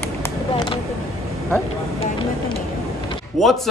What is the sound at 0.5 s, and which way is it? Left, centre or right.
Speech, centre.